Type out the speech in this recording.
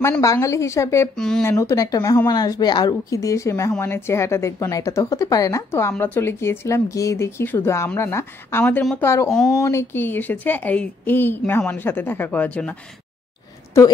মানে বাঙালি হিসাবে নতুন একটা মেহমান আসবে আর উকি দিয়ে সেই মেহমানের চেহারাটা দেখবো না, এটা তো হতে পারে না। তো আমরা চলে গিয়েছিলাম, গিয়ে দেখি শুধু আমরা না, আমাদের মতো আরো অনেকেই এসেছে এই মেহমানের সাথে দেখা করার জন্য। তো।